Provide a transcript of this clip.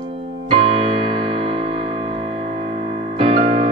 (no speech)